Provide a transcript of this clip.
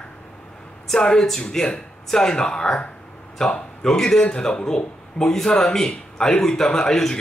假日酒店在哪儿? 자, 여기에 대한 대답으로 뭐 이 사람이 알고 있다면.